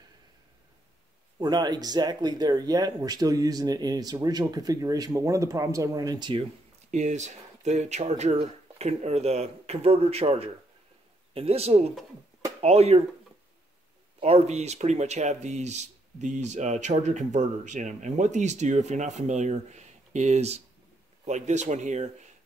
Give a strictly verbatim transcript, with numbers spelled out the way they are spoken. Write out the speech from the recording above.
We're not exactly there yet. We're still using it in its original configuration, but one of the problems I run into is the charger or the converter charger. And this will, all your R Vs pretty much have these, these, uh, charger converters in them. And what these do, if you're not familiar, is like this one here.